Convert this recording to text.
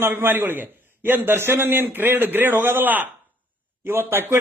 ಅಭಿಮಾನಿಗಳಿಗೆ. ಏನ್ ದರ್ಶನ್ ಏನ್ ಗ್ರೇಡ್ ಹೋಗೋದಲ್ಲ ಇವತ್ತು. ಅಕ್ವಿಟ್.